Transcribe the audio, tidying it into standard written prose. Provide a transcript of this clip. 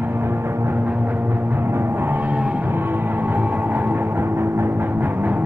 (no speech)